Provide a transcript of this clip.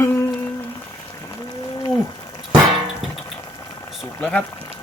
สุกแล้วครับ